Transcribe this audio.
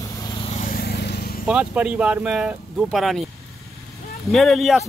5 परिवार में 2 प्राणी। मेरे लिए।